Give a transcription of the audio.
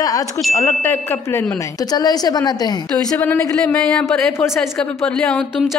आज कुछ अलग टाइप का प्लेन बनाए, तो चलो इसे बनाते हैं। तो इसे बनाने के लिए मैं यहाँ पर A4 size का पेपर लिया हूँ। तुम चाहो।